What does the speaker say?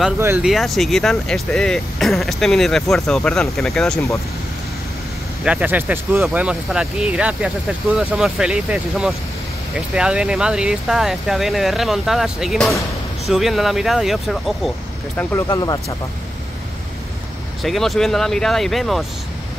Largo del día si quitan este mini refuerzo, perdón, que me quedo sin voz. Gracias a este escudo podemos estar aquí, gracias a este escudo somos felices y somos este ADN madridista, este ADN de remontadas. Seguimos subiendo la mirada y observa, ojo, que están colocando más chapa. Seguimos subiendo la mirada y vemos.